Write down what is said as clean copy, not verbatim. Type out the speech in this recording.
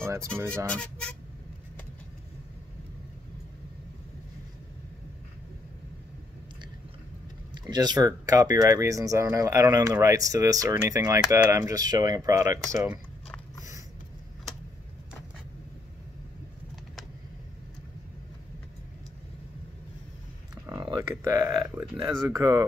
That's Muzan. Just for copyright reasons, I don't know. I don't own the rights to this or anything like that. I'm just showing a product, so. Oh, look at that with Nezuko.